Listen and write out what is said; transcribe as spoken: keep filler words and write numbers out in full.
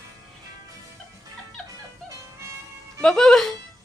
Baba.